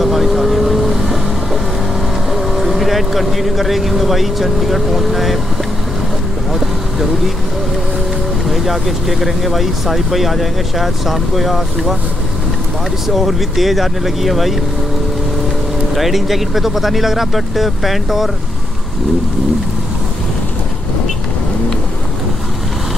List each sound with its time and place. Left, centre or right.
0.0 s vehicle: centre
2.3 s speech: centre
8.5 s speech: centre
13.0 s speech: centre
15.9 s speech: centre